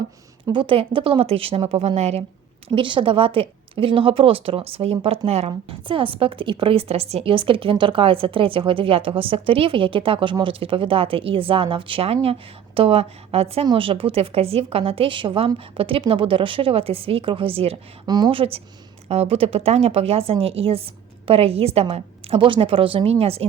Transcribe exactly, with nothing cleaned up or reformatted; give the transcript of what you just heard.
Бути дипломатичними по Венері, більше давати вільного простору своїм партнерам. Це аспект і пристрасті, і оскільки він торкається третього і дев'ятого секторів, які також можуть відповідати і за навчання, то це може бути вказівка на те, що вам потрібно буде розширювати свій кругозір. Можуть бути питання, пов'язані із переїздами або ж непорозуміння з